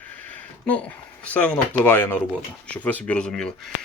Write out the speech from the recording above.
Ну, все воно впливає на роботу, щоб ви собі розуміли.